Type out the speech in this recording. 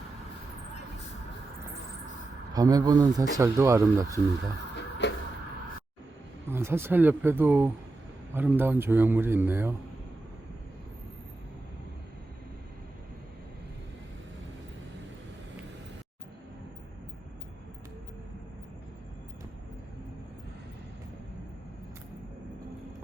밤에 보는 사찰도 아름답습니다. 사찰 옆에도 아름다운 조형물이 있네요.